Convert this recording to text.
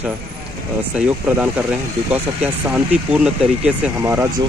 सहयोग प्रदान कर रहे हैं। Because of क्या शांतिपूर्ण तरीके से हमारा जो।